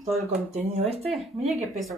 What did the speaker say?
Todo el contenido este. Miren qué espeso.